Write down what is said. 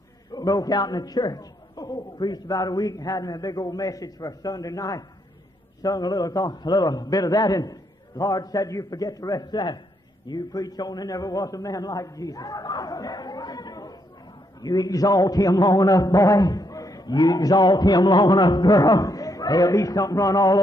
Broke out in the church. Preached about a week and had me a big old message for Sunday night. Sung a little bit of that, and the Lord said, you forget the rest of that. You preach on, there never was a man like Jesus. You exalt him long enough, boy. You exalt him long enough, girl. There'll be something run all